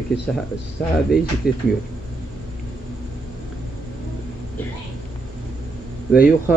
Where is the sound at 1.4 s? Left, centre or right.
Left.